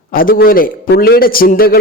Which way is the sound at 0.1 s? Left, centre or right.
Left.